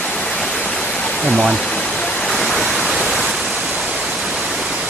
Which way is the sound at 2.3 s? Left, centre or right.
Centre.